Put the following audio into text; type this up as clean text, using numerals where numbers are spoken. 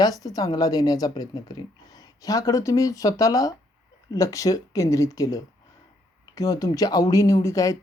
जास्त चांगला देण्याचा प्रयत्न करीन. ह्याकडं तुम्ही स्वतःला लक्ष केंद्रित केलं किंवा तुमच्या आवडीनिवडी काय.